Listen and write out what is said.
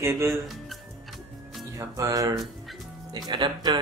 Cable, यहाँ पर एक अडेप्टर।